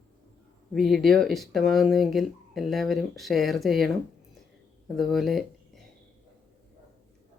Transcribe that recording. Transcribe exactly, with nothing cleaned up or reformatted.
Video ഇഷ്ടമാകുന്നുവെങ്കിൽ എല്ലാവരും share ചെയ്യണം. അതുപോലെ.